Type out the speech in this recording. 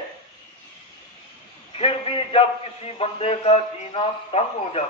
फिर भी जब किसी बंदे का जीना तंग हो जाता।